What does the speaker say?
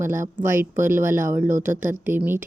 मला व्हाईट पर्लवाला आवडलं होतं, तर ते मी.